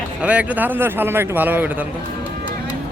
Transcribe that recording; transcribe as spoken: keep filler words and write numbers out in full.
ভাই একটু ধারণ ধর, সালাম ভাই একটু ভালোভাবে উঠে ধারণ তো।